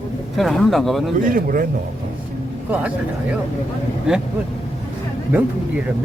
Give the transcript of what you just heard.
저는 한 번도 안 가봤는데. 그 이름 뭐라 했노? 그거 아주 좋아요. 예? 그 명품길은.